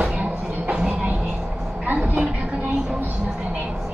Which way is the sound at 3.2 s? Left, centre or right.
Centre.